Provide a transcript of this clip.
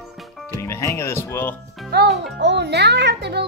Getting the hang of this, Will. Oh, now I have to build.